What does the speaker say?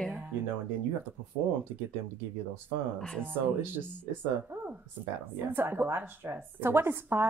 You know, and then you have to perform to get them to give you those funds. And so it's just, it's a battle. Yeah. Sounds like a lot of stress. So what inspired